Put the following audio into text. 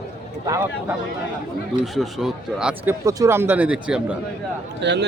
270। আজকে প্রচুর আমদানি দেখছি আমরা।